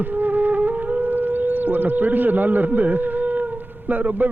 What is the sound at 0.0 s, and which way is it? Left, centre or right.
Music, right.